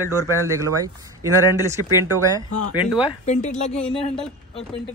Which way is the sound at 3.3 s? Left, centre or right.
Left.